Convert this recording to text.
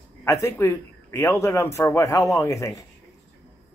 I think we yelled at them for what? How long you think?